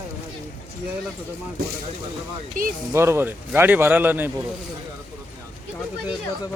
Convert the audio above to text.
यायला सुद्धा महाग पडत. बरोबर आहे, गाडी भरायला नाही पुरत. आता ते.